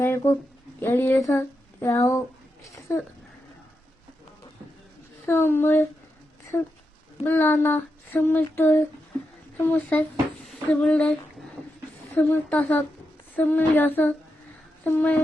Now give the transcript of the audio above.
17, 16, 19, 20, 21, 22, 23, 24, 26, 26.